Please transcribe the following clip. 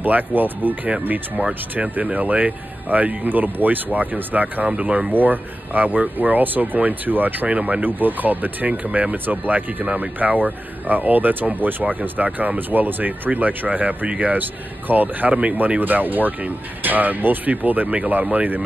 Black Wealth Bootcamp meets March 10th in LA. You can go to boycewatkins.com to learn more. We're also going to train on my new book called The 10 Commandments of Black Economic Power. All that's on boycewatkins.com, as well as a free lecture I have for you guys called How to Make Money Without Working. Most people that make a lot of money, they